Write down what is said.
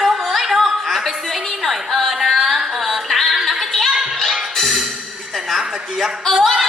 ดงเอ้ยดงเดี๋ยวไปซื้อไอ้นี่หน่อย เออน้ำกระเจี๊ยบ มีแต่น้ำกระเจี๊ยบ เออ